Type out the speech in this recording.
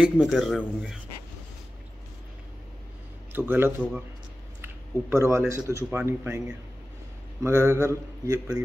में कर रहे होंगे तो गलत होगा, ऊपर वाले से तो छुपा नहीं पाएंगे। मगर अगर ये।